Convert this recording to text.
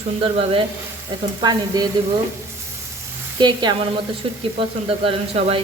সুন্দরভাবে এখন পানি দিয়ে দেব। কে কে আমার মতো শুটকি পছন্দ করেন সবাই।